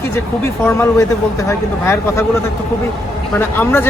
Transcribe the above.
যে খুবই ফর্মাল ওয়েতে বলতে হয়, কিন্তু ভাইয়ের কথাগুলো থাকতো খুবই মানে আমরা।